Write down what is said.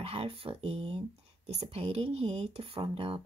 Helpful in dissipating heat from the